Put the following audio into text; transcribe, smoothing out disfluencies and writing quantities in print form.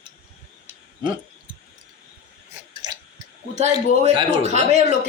হুম। কোথায় বউ একটু খাবে লোকে।